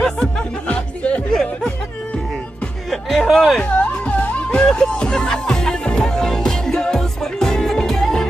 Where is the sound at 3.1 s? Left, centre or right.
Centre.